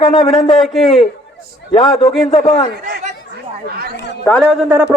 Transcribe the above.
विनंती आहे की या दोघींचं पण टाळ्या वाजवून त्यांना.